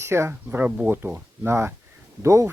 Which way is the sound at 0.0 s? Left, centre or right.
Right.